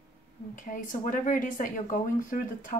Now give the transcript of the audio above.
Okay, so whatever it is that you're going through, the tough